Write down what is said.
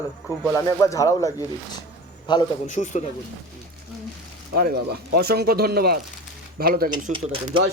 খুব ভালো। আমি একবার ঝাড়াও লাগিয়ে দিচ্ছি। ভালো থাকুন, সুস্থ থাকুন। আরে বাবা, অসংখ্য ধন্যবাদ। ভালো থাকুন, সুস্থ থাকুন। জয়।